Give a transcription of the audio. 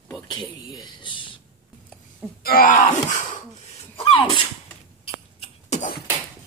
But Katie is.